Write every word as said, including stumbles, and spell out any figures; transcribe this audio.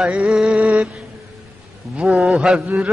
वो हजरत।